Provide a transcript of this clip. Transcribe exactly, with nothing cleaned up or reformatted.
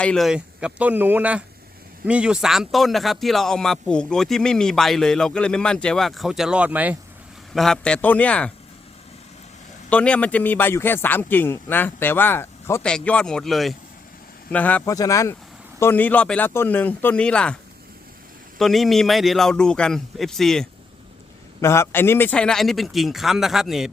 เลยกับต้นนู้นนะ มีอยู่ สาม ต้นนะครับ ที่เราเอามาปลูกโดยที่ไม่มีใบเลย เราก็เลยไม่มั่นใจว่าเขาจะรอดไหม นะครับ แต่ต้นเนี้ย ต้นเนี้ยมันจะมีใบอยู่แค่ สาม กิ่งนะ แต่ว่าเขาแตกยอดหมดเลย นะครับ เพราะฉะนั้นต้นนี้รอดไปแล้วต้นหนึ่งต้นนี้ล่ะ ต้นนี้มีไหมเดี๋ยวเราดูกัน เอฟ ซี นะครับอันนี้ไม่ใช่นะ อันนี้เป็นกิ่งค้ำนะครับนี่